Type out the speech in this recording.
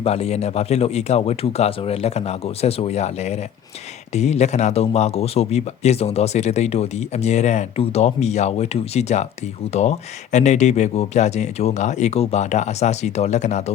ပါလျက်နဲ့ဘာဖြစ်လို့ဧကဝတ္ထုကဆိုတဲ့လက္ခဏာကိုဆက်ဆိုရလဲတဲ့။ဒီလက္ခဏာ၃ပါးကိုဆိုပြီးပြည့်စုံသောစေတသိက်တို့သည်အမြဲတမ်းတူသောမှီရာဝတ္ထုရှိကြသည်ဟုသောအနိဋ္ဌိဘေကိုပြခြင်းအကျိုးငှာဧကုပ္ပါဒအစရှိသောလက္ခဏာ